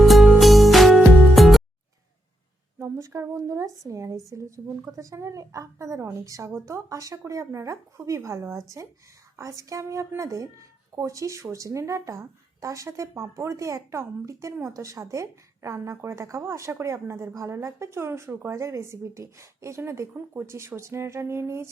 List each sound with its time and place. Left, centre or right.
0.0 s music: centre
2.7 s a woman's voice: right
6.5 s a woman's voice: right
6.8 s a woman's voice: right